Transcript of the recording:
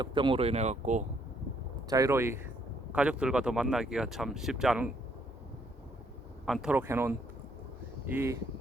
역병으로 인해 갖고 자유로이 가족들과도 만나기가 참 쉽지 않도록 해놓은 이.